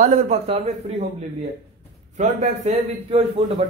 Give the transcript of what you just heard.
All over Pakistan में free home delivery है। Front back same with pure chiffon dupatta.